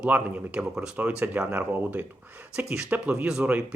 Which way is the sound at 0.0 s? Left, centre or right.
Centre.